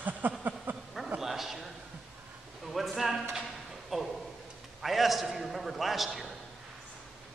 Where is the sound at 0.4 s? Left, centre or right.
Right.